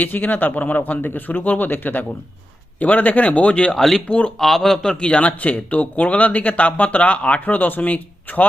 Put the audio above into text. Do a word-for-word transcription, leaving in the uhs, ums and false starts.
দিয়েছি কিনা, তারপর আমরা ওখান থেকে শুরু করব, দেখতে থাকুন। এবারে দেখে নেব যে আলিপুর আবহাওয়া দপ্তর কী জানাচ্ছে। তো কলকাতার দিকে তাপমাত্রা আঠেরো দশমিক ছয়।